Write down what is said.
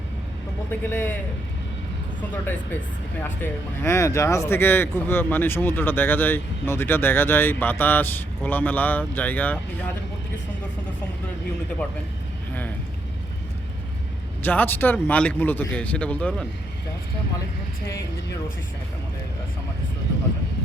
তো বলতে গেলে খুব সুন্দর একটা স্পেস, এখানে আসতে মানে হ্যাঁ, জাহাজ থেকে খুব মানে সমুদ্রটা দেখা যায়, নদীটা দেখা যায়, বাতাস, খোলামেলা জায়গা। আপনি জাহাজের উপর থেকে সুন্দর সুন্দর সমুদ্রের ভিউ নিতে পারবেন। হ্যাঁ, জাহাজটার মালিক মূলত কে সেটা বলতে পারবেন? জাহাজটার মালিক হচ্ছে ইঞ্জিনিয়ার রশিদ সাহেব, আমাদের সম্মানিত শ্রদ্ধেয় ভাজন।